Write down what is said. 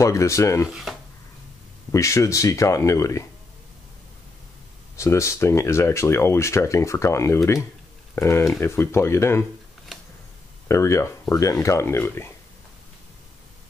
Plug this in, we should see continuity. So this thing is actually always checking for continuity. And if we plug it in, there we go. We're getting continuity.